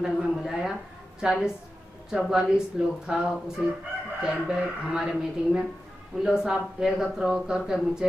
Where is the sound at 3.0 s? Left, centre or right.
Centre.